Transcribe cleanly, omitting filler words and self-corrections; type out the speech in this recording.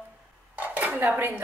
La prendo.